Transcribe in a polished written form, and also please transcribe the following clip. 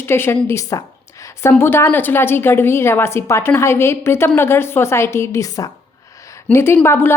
Station, Deesa. Shambhudan Achalaji Gadhvi, રહેવાસી Patan highway, Pritamnagar society, Deesa. Nitin Babulal.